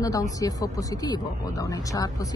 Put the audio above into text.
Da un CFO positivo o da un HR positivo.